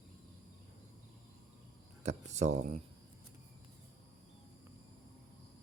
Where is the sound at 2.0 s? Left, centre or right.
Right.